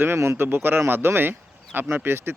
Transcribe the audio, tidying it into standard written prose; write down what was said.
মন্তব্য করার মাধ্যমে আপনার পেজটি।